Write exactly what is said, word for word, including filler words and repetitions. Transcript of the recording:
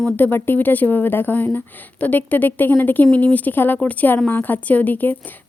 মধ্যে, বাট টিভিটা সেভাবে দেখা হয় না। তো দেখতে দেখতে এখানে দেখি মিনি মিষ্টি খেলা করছে আর মা খাচ্ছে ওদিকে।